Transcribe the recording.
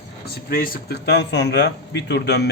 Spreyi sıktıktan sonra bir tur dönme.